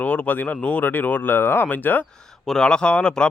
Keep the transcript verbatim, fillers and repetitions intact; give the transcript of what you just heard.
Road பார்த்தீங்கன்னா நூறு அடி ரோட்டில் தான் அமைஞ்ச ஒரு அழகான ப்ராப்பர்ட்டி.